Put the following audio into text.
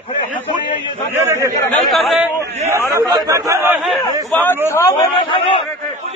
नहीं कर रहे, बैठे हुए हैं, वहाँ छांव में बैठे।